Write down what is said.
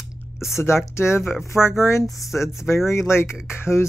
seductive fragrance. It's very like cozy.